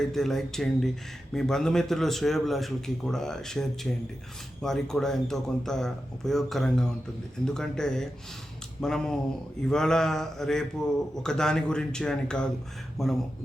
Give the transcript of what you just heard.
అయితే లైక్ చేయండి, మీ బంధుమిత్రులు శ్రేయోభిలాషులకి కూడా షేర్ చేయండి. వారికి కూడా ఎంతో కొంత ఉపయోగకరంగా ఉంటుంది. ఎందుకంటే మనము ఇవాళ రేపు ఒకదాని గురించి అని కాదు, మనము.